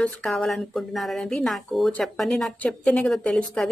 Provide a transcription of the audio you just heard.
కావాలనుకుంటున్నారు అనేది నాకు చెప్పండి. నాకు చెప్తేనే కదా తెలుస్తుంది.